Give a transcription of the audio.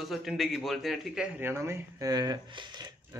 दोस्तों टिंडे की बोलते हैं, ठीक है, हरियाणा में।